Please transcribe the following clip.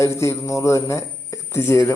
1200 തന്നെ എത്തിച്ചേരും.